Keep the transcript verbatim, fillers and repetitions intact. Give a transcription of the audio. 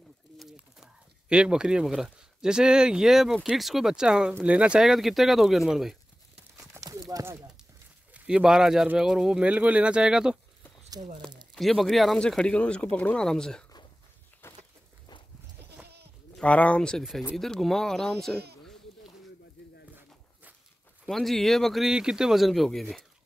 एक बकरी है बकरा। जैसे ये किड्स कोई बच्चा लेना चाहेगा तो कितने का दोगे हनुमान भाई? ये बारह हज़ार। ये बारह हज़ार रुपये। और वो मेल कोई लेना चाहेगा तो? ये बकरी आराम से खड़ी करो, इसको पकड़ो ना आराम से, आराम से दिखाइए, इधर घुमाओ आराम से। हनुमान जी ये बकरी कितने वजन पे होगी अभी?